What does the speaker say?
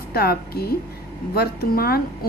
आफ्ताब की वर्तमान।